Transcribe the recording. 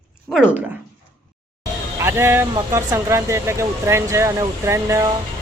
વડોદરા. આજે મકર સંક્રાંતિ એટલે કે ઉત્તરાયણ છે અને ઉત્તરાયણ.